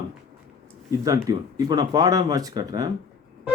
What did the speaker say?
இதுதான் டியூன். இப்போ நான் பாடாமல் வாசிச்சு காட்டுறேன்.